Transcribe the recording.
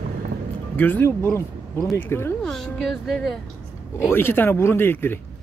Gözü değil, burun. Burun delikleri. Burun mu? Şu gözleri. O iki tane burun delikleri.